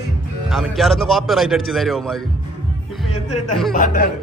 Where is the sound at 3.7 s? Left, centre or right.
Left.